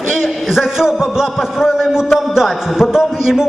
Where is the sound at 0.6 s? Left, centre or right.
Centre.